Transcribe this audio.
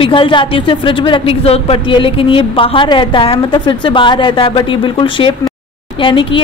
पिघल जाती है, उसे फ्रिज में रखने की ज़रूरत पड़ती है, लेकिन ये बाहर रहता है, मतलब फ्रिज से बाहर रहता है, बट ये बिल्कुल शेप में, यानी कि ये।